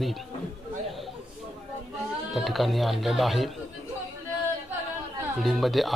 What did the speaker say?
त्या ठिकाणी आणलेलं आहे. बिल्डिंगमध्ये.